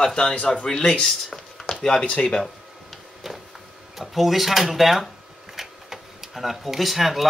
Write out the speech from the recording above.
I've done is I've released the IBT belt. I pull this handle down and I pull this handle